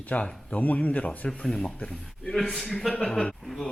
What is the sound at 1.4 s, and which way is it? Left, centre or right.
Speech, centre.